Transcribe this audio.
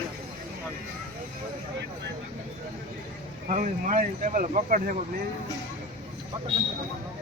હવે મારે ટેબલ પકડ છે કોક.